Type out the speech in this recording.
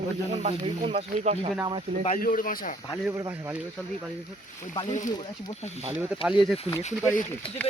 কোন বাসা, ওই কোন বাসা, ওই বাসা। দুজনে আমরা চলে এসেছি। বালির উপরে বাসা। বালির উপরে বাসা, বালির উপরে চল দেখি, বালির উপর। ওই বালির উপরে এসে বসে থাকি। বালির উপরে পালিয়েছে এক্ষুনি, এক্ষুনি পালিয়েছে।